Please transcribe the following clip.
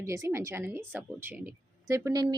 చేసి మన ఛానల్ని సపోర్ట్ చేయండి. సో ఇప్పుడు నేను.